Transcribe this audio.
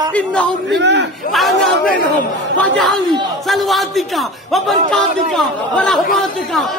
ইন্নাহুম মিন্নি ওয়া আনা মিনহুম ফাজআলি সালওয়াতিকা ওয়া বারাকাতিকা ওয়া রাহমাতিকা।